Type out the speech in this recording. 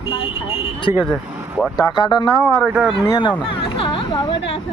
ঠিক আছে, টাকাটা নাও আর এটা নিয়ে নাও না। বাবাটা।